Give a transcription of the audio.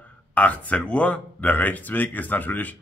18 Uhr. Der Rechtsweg ist natürlich